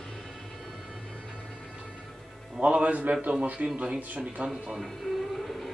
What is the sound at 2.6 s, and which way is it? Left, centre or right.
A man's voice, right.